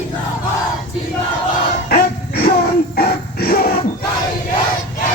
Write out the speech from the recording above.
Action, action.